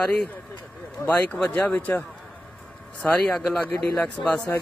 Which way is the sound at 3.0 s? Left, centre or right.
Centre.